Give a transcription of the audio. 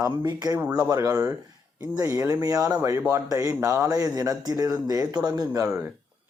நம்பிக்கை உள்ளவர்கள் இந்த எளிமையான வழிபாட்டை நாளைய தினத்திலிருந்தே தொடங்குங்கள்.